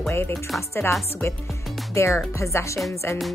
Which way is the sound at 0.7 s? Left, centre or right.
Left.